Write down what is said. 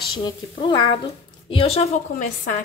Aqui pro lado. E eu já vou começar.